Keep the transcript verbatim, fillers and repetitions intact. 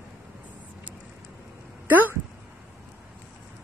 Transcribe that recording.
Go.